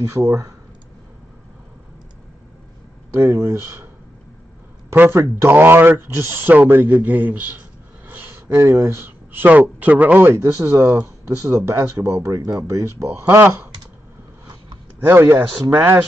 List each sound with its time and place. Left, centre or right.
0.0 s speech: right
3.1 s speech: right
5.1 s speech: right
5.5 s speech: right
8.1 s a sound: right
8.8 s speech: right
10.3 s speech: right
15.0 s speech: right